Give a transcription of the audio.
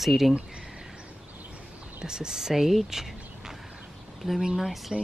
Seeding. This is sage, blooming nicely.